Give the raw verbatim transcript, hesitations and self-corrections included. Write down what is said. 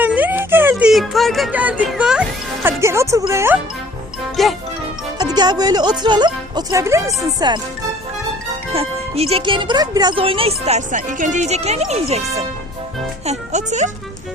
Nereye geldik? Parka geldik bak. Hadi gel otur buraya. Gel. Hadi gel böyle oturalım. Oturabilir misin sen? Heh, yiyeceklerini bırak, biraz oyna istersen. İlk önce yiyeceklerini mi yiyeceksin? Heh, otur.